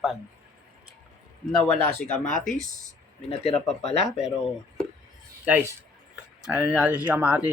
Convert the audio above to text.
Nawala si Kamatis. May natira pa pala, pero guys, ano natin si Kamatis.